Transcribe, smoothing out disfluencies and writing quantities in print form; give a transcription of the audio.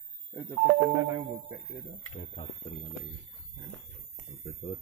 Cepet tenan aku buka gitu. Tenan lagi. Betul.